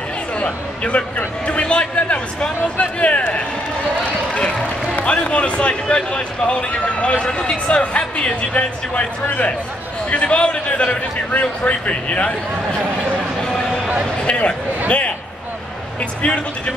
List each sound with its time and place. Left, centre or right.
0.4 s a man's voice: left
4.3 s a man's voice: left
16.2 s speech: left